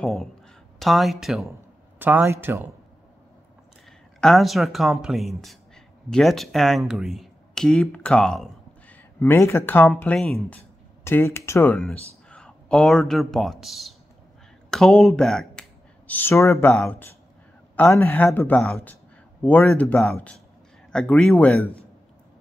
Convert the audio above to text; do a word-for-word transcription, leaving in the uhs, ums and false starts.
Title, title. Answer a complaint, get angry, keep calm. Make a complaint, take turns, order bots. Call back, sorry about, unhappy about, worried about, agree with.